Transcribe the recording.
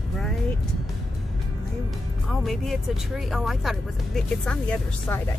Right. Oh, maybe it's a tree. Oh, I thought it was, it's on the other side, I